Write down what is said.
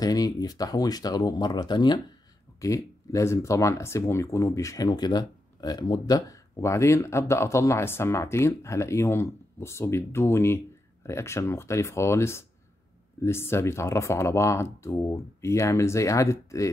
تاني يفتحوا ويشتغلوا مرة تانية. Okay، لازم طبعا اسيبهم يكونوا بيشحنوا كده مدة، وبعدين ابدأ اطلع السماعتين، هلاقيهم بصوا بيدوني reaction مختلف خالص، لسه بيتعرفوا على بعض وبيعمل زي إعادة.